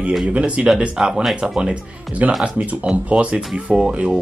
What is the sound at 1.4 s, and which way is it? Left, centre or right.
Speech, right.